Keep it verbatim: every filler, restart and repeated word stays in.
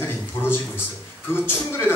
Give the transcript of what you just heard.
벌어지고 있어요. 그 충돌에.